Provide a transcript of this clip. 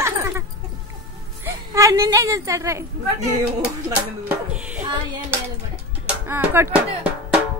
నిన్నే చూస్తాడు రే. కొట్టుకో.